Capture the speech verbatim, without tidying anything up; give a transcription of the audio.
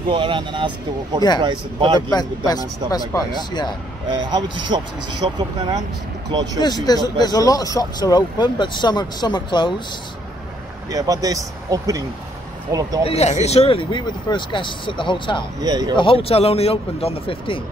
Go around and ask the, for the price and Yeah, for the best, bargain with them and stuff best, best price. like that. Yeah. Uh, how about the shops? Is the shops open around? The clothes shops? shoe There's there's, there's a shop, bag shop? lot of shops are open, but some are some are closed. Yeah, but there's opening. All of them opening Yeah, it's soon. early. We were the first guests at the hotel. The Yeah, yeah, okay. hotel only opened on the fifteenth.